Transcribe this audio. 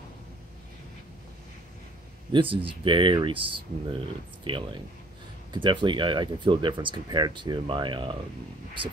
This is very smooth feeling. Could definitely, I can feel the difference compared to my.